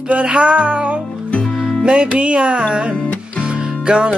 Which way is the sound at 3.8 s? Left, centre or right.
Right.